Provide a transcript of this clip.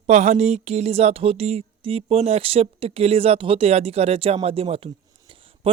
पाहणी केली जात होती, ती पण ॲक्सेप्ट केली जात होते अधिकाऱ्याच्या माध्यमातून. पण.